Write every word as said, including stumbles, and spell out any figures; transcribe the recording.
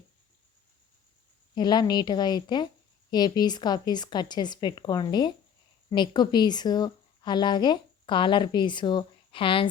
ఇలా నీట్గా అయితే ఏ పీస్కి ఆ పీస్ కట్ చేసి పెట్టుకోండి. నెక్ పీసు అలాగే కాలర్ పీసు, హ్యాండ్స్.